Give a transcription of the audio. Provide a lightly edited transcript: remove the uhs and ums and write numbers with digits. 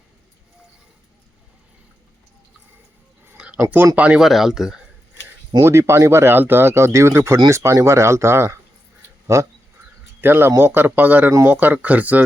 आणि कोण पाणी भराय आलतं? मोदी पाणी भराय आलता का देवेंद्र फडणवीस पाणी भराय आलता? हां, त्यांना मोकार पगार आणि मोकार खर्च.